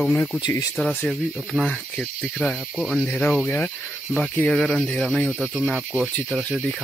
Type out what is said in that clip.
में कुछ इस तरह से अभी अपना खेत दिख रहा है आपको, अंधेरा हो गया है। बाकी अगर अंधेरा नहीं होता तो मैं आपको अच्छी तरह से दिखा।